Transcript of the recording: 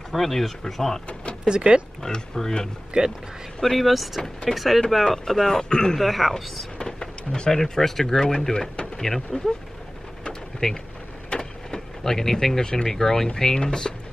Currently, this croissant. Is it good? It is pretty good. Good. What are you most excited about the house? I'm excited for us to grow into it, you know? I think, like anything, there's going to be growing pains.